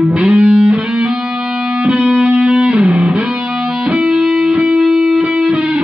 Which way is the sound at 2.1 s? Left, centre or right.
Right.